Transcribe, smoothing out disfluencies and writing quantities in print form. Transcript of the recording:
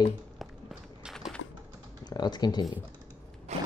Alright, let's continue.